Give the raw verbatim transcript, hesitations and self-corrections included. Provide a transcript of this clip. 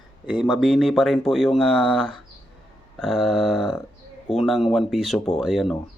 Eh, Mabini pa rin po yung uh, uh, unang one piso po. Ayan o.